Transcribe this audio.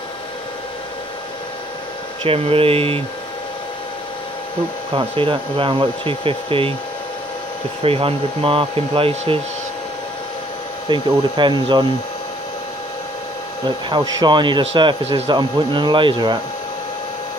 Generally, oh, can't see that, around like 250 to 300 mark in places. I think it all depends on like how shiny the surface is that I'm pointing the laser at.